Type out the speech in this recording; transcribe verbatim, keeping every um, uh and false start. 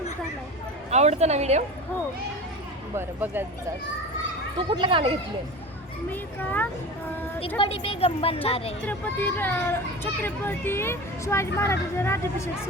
आवडतं ना व्हिडिओ? हो. बरं, बघत जा. तू कुठलं गाणं घेतलंय? मी का अं, ती बडी बेगम बनणार आहे. छत्रपती छत्रपती शिवाजी महाराजांचा राज्याभिषेक.